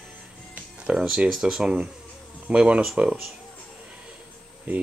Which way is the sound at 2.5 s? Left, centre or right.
Right.